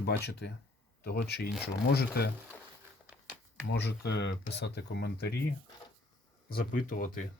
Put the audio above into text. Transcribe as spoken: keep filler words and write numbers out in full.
Бачити того чи іншого. Можете, можете писати коментарі, запитувати.